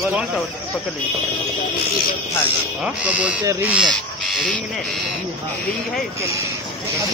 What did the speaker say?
कौन सा पकड़ लीजिए, पकड़ लीजिए। हाँ? तो बोलते हैं ring net. Ring net, ring है इसके।